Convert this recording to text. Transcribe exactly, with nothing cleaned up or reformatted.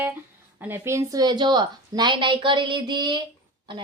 અને પિન્સુએ જો નાઈ નાઈ કરી લીધી. અને.